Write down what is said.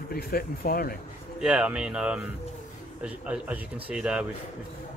Everybody fit and firing. Yeah, I mean, as you can see there, we've